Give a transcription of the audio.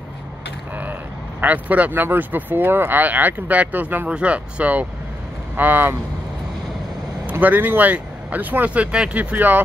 I've put up numbers before. I can back those numbers up. So, but anyway, I just want to say thank you for y'all.